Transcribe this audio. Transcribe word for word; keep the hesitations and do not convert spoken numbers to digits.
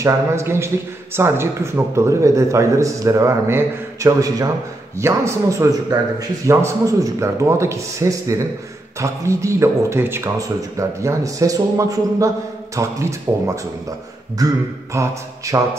İçermez gençlik. Sadece püf noktaları ve detayları sizlere vermeye çalışacağım. Yansıma sözcükler demişiz. Yansıma sözcükler doğadaki seslerin taklidiyle ortaya çıkan sözcüklerdi. Yani ses olmak zorunda, taklit olmak zorunda. Güm, pat, çat,